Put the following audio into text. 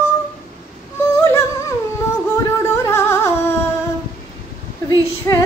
మూలము గురుడురా. విశ్వ.